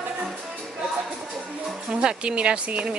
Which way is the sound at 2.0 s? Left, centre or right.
Right.